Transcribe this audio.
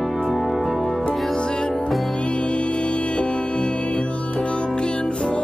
Is it me you're looking for?